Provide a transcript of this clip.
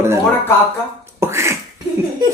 ഓണക്കാക്ക.